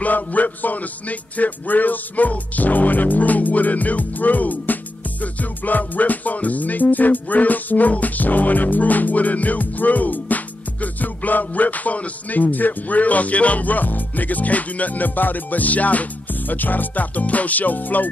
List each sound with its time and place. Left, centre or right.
0.0 s music: left